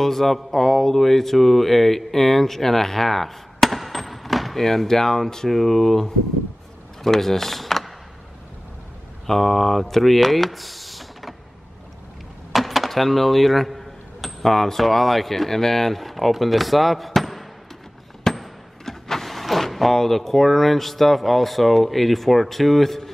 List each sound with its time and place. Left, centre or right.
0.0 s speech: centre
9.2 s speech: centre
12.5 s speech: centre
18.3 s a sound: centre
18.9 s speech: centre